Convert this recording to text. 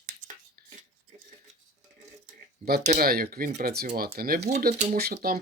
Батарейок він працювати не буде, тому що там.